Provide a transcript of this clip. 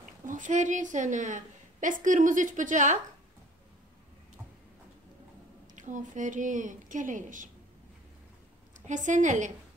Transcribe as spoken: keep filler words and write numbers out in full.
Afərin sənə. Bəs qırmızı üçbucaq? Afərin. Gəl əyləş. Həsənəli.